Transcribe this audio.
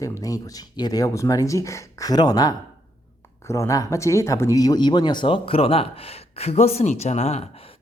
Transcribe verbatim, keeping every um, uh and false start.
때문에 이거지. 이해돼요? 무슨 말인지? 그러나 그러나 맞지? 답은 이 번 이었어. 그러나 그것은 있잖아.